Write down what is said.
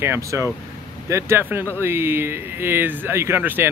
Camp. So that definitely is, you can understand.